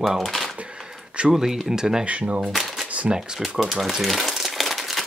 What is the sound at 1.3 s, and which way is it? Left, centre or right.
Speech, centre.